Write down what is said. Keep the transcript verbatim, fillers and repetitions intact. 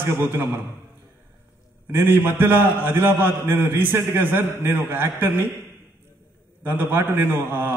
పోతున్నాం మనం. నేను ఈ మధ్యలో ఆదిలాబాద్, నేను రీసెంట్గా సార్, నేను ఒక యాక్టర్ని, దాంతోపాటు నేను.